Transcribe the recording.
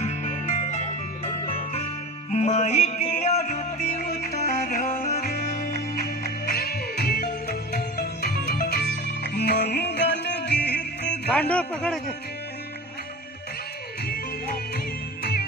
माई के आरती उतारो रे, मंगल गीत। पांडु पकड़ के।